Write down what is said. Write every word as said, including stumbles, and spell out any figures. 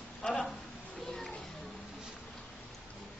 Ahora.